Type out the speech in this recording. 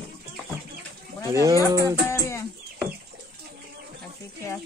Bueno, adiós, que les vaya bien. Así que.